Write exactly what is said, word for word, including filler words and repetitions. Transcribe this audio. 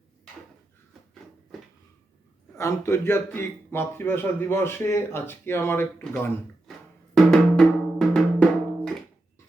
আন্তর্জাতিক মাতৃভাষা দিবসে আজকে আমার একটু গান।